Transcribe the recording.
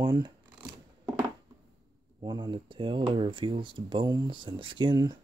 One on the tail that reveals the bones and the skin.